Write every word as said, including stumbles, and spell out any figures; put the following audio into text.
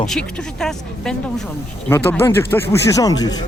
Ci, którzy teraz będą rządzić. No to będzie, ktoś musi rządzić.